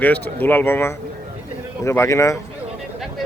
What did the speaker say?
Guest দুলাল মামা, এই যে বাগিনা।